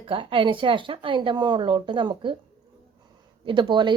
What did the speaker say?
അതിന് ശേഷം അതിന്റെ മുകളിലോട്ട് നമുക്ക് ഇതുപോലെ.